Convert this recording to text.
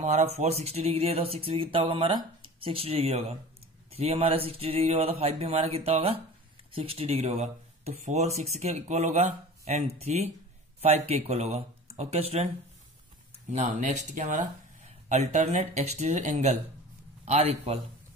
हमारा 4 60 डिग्री है तो 6 भी कितना होगा हमारा 60 डिग्री होगा। 3 हमारा 60 डिग्री होगा तो 5 भी हमारा कितना होगा 60 डिग्री होगा। तो 4 6 के इक्वल होगा एंड 3 5 के इक्वल होगा। Okay student, now next क्या हमारा alternate exterior angle are equal.